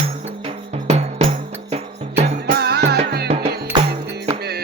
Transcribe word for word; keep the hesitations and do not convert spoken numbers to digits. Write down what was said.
என் வாழ்வினில் இனிமே.